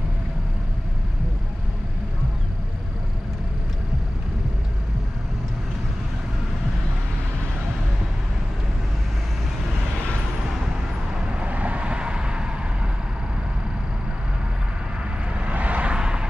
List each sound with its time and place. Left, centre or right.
11.4 s vehicle: right
15.3 s vehicle: right
16.0 s vehicle: centre